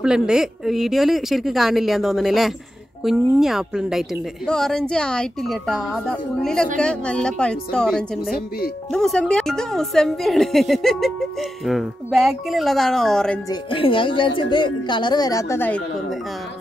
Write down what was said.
ആപ്പിളുണ്ട്. വീഡിയോയില് ശരിക്കും കാണില്ല എന്ന് തോന്നണല്ലേ. കുഞ്ഞ് ആപ്പിൾ ഉണ്ടായിട്ടുണ്ട്. ഇത് ഓറഞ്ച് ആയിട്ടില്ല കേട്ടോ. അതാ ഉള്ളിലൊക്കെ നല്ല പഴുത്ത ഓറഞ്ച് ഉണ്ട്. ഇത് മുസമ്പിയാണ്. ബാക്കിലുള്ളതാണ് ഓറഞ്ച്. ഞാൻ വിചാരിച്ചത് കളർ വരാത്തതായിരിക്കും.